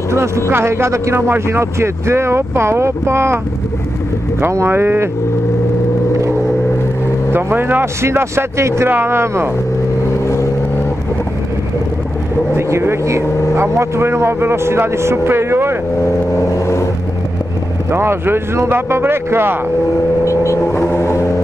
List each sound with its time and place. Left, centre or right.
0.5 s speech: right
4.5 s speech: right
7.3 s speech: right
10.2 s vehicle: left
12.5 s speech: right
16.5 s vehicle: left
17.9 s speech: right
20.2 s vehicle: left